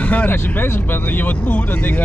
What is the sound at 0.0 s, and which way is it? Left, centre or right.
Speech, left.